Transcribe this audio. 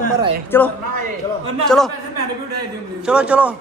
Number आए। चलो चलो चलो चलो।